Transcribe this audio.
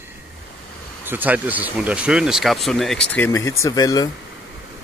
Zurzeit ist es wunderschön. Es gab so eine extreme Hitzewelle.